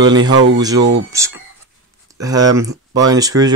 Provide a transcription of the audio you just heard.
Any holes or buy any screws.